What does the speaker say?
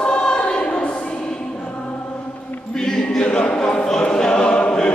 Mi tierra Cafayate.